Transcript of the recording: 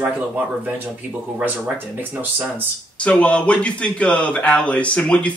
Dracula want revenge on people who resurrected? It makes no sense. So, what do you think of Alice, and what do you